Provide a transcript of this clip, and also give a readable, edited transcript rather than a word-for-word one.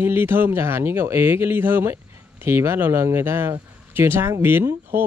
Ly thơm chẳng hạn, như kiểu ế cái ly thơm ấy, thì bắt đầu là người ta chuyển sang biến hô.